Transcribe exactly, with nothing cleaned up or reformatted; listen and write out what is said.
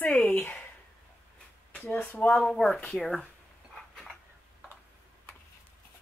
See just what'll work here.